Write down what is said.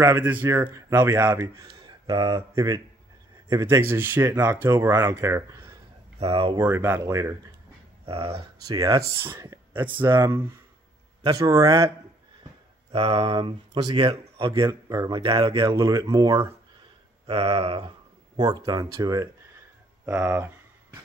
Rabbit this year, and I'll be happy. If it takes a shit in October, I don't care. I'll worry about it later. So yeah, that's where we're at. Once again, I'll get, or my dad will get a little bit more work done to it.